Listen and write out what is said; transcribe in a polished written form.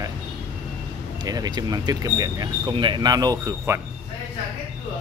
Đấy là cái chức năng tiết kiệm điện nhé. Công nghệ nano khử khuẩn.